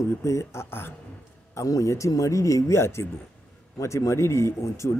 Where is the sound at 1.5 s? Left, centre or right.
Left.